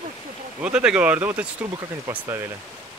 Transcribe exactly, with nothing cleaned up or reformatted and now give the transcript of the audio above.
Вот это я говорю, да вот эти трубы как они поставили?